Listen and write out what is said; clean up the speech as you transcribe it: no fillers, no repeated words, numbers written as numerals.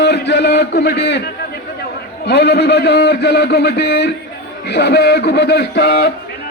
জেলা কমিটির, মৌলভীবাজার জেলা কমিটির সাবেক উপদেষ্টা।